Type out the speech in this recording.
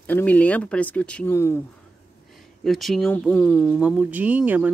Eu não me lembro, parece que eu tinha uma mudinha, mas